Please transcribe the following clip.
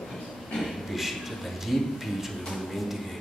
Capisci? Cioè, dagli hippie, cioè dai movimenti che